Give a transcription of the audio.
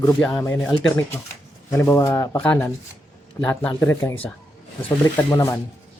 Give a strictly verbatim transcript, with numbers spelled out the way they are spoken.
Groove uh, may ano, alternate, no. Halimbawa pakanan, lahat na alternate ka ng isa. Tapos pagbaliktad mo naman,